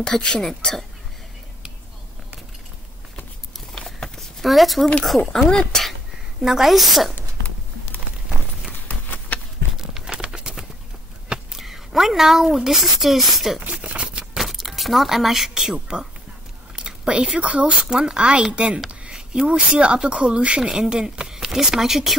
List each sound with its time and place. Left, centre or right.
0.0 s speech: centre
3.7 s a sound: centre
5.0 s a woman's voice: centre
6.4 s a woman's voice: centre
7.2 s clip-clop: left
8.7 s a sound: left
9.8 s crumpling: centre
11.2 s speech: centre
13.6 s a sound: centre
14.4 s speech: centre